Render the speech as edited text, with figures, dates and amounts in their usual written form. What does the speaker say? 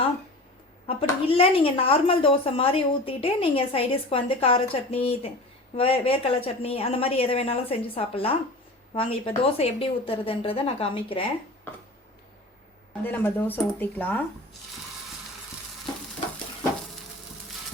அப்படி இல்லை நீங்கள் நார்மல் தோசை மாதிரி ஊற்றிட்டு நீங்கள் சைடிஷ்க்கு வந்து கார சட்னி, வேர்க்கடலை சட்னி அந்த மாதிரி எதை வேணாலும் செஞ்சு சாப்பிட்லாம். வாங்க இப்போ தோசை எப்படி ஊற்றுறதுன்றதை நான் காமிக்கிறேன். வந்து நம்ம தோசை ஊற்றிக்கலாம்.